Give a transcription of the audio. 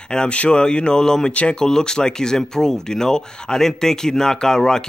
And I'm sure, you know, Lomachenko looks like he's improved, you know. I didn't think he'd knock out Rocky.